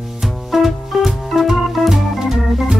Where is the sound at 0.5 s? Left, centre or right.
Centre.